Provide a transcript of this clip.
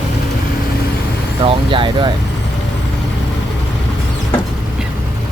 รองใหญ่ด้วย